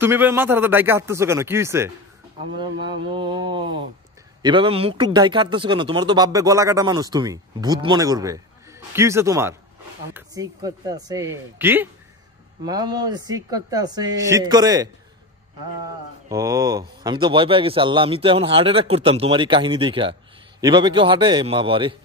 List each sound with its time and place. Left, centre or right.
0.0 s speech: centre
3.2 s speech: centre
16.3 s speech: centre